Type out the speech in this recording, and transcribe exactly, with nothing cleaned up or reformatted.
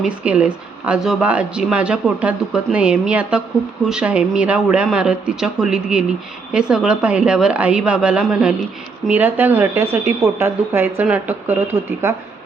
केलंयस. आजोबा, आजी, माझ्या पोटात दुखत नाहीये. मी आता खूप खुश आहे. मीरा उड्या मारत तिच्या खोलीत गेली. हे सगळं पाहिल्यावर आई बाबाला म्हणाली, मीरा त्या घरट्यासाठी पोटात दुखायचं नाटक करत होती का?